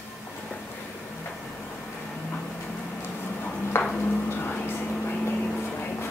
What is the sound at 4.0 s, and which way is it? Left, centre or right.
Vehicle, left.